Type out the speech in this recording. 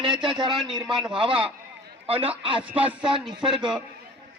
पाण्याचा झरा निर्माण व्हावा आणि आसपासचा निसर्ग.